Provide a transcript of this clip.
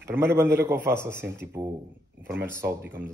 Primeira bandeira que eu faço assim, tipo, o primeiro solo, digamos.